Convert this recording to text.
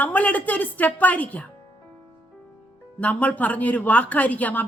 നമ്മളെടുത്ത ഒരു സ്റ്റെപ്പായിരിക്കാം, നമ്മൾ പറഞ്ഞൊരു വാക്കായിരിക്കാം ആ.